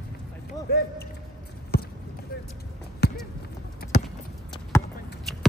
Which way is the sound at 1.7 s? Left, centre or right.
Left.